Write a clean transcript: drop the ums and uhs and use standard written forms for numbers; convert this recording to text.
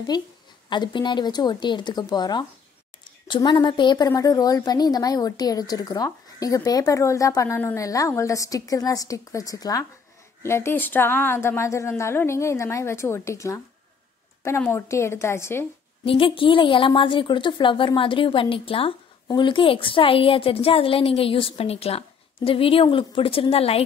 அது பின்னாடி வச்சு ஒட்டி எடுத்துக்க போகிறோம். சும்மா நம்ம பேப்பர் மட்டும் ரோல் பண்ணி இந்த மாதிரி ஒட்டி எடுத்துருக்குறோம். நீங்கள் பேப்பர் ரோல் தான் பண்ணணும்னு இல்லை, உங்கள்ட்ட ஸ்டிக் இருந்தால் ஸ்டிக் வச்சுக்கலாம், இல்லாட்டி ஸ்ட்ரா அந்த மாதிரி இருந்தாலும் நீங்கள் இந்த மாதிரி வச்சு ஒட்டிக்கலாம். இப்போ நம்ம ஒட்டி எடுத்தாச்சு. நீங்கள் கீழே இலை மாதிரி கொடுத்து ஃப்ளவர் மாதிரியும் பண்ணிக்கலாம். உங்களுக்கு எக்ஸ்ட்ரா ஐடியா தெரிஞ்சால் அதில் நீங்கள் யூஸ் பண்ணிக்கலாம். இந்த வீடியோ உங்களுக்கு பிடிச்சிருந்தா லைக்.